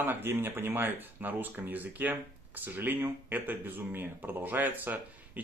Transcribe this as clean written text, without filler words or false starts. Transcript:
Где меня понимают на русском языке, к сожалению, это безумие продолжается. И